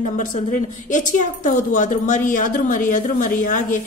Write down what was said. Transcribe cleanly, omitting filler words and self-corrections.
Numbers ಅಂದ್ರೆ ಏನು? ಹೆಚ್ಚಿಗೆ ಆಗ್ತಾ ಹೋದ್ವು. ಅದ್ರ ಮರಿ, ಅದ್ರ ಮರಿ, ಅದ್ರ ಮರಿ, ಹಾಗೆ.